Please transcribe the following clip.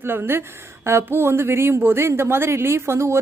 வந்து பூ வந்து விரியும் போது இந்த மாதிரி லீஃப் வந்து ஒரு